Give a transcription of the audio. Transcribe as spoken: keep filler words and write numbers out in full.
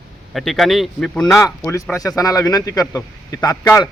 या ठिकाणी मी पुन्हा पोलीस प्रशासनाला विनंती करतो की तात्काळ.